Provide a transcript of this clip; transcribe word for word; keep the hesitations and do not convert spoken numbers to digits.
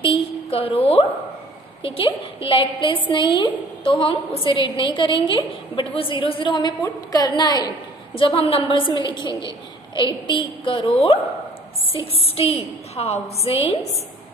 करोड़, ठीक है, लाख प्लेस नहीं है तो हम उसे रीड नहीं करेंगे, बट वो जीरो जीरो हमें पुट करना है जब हम नंबर्स में लिखेंगे। Eighty crore sixty thousand.